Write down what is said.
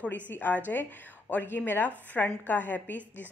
थोड़ी सी आ जाए। और ये मेरा फ्रंट का है पीस जिस।